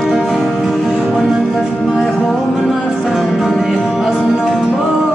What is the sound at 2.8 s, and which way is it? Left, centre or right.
Music, right.